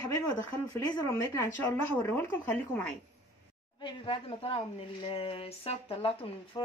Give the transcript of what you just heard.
حبايبي وأدخله الفريزر، ولما يطلع ان شاء الله هوريه لكم، خليكم معايا. حبايبي بعد ما طلعوا من الصاج طلعته من الفرن.